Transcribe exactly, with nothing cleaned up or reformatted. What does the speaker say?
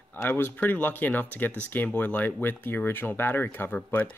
I was pretty lucky enough to get this Game Boy Light with the original battery cover, but